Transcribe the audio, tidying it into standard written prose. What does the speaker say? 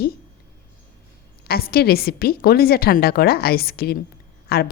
আজকের রেসিপি কলিজা ঠান্ডা করা আইসক্রিম। আর।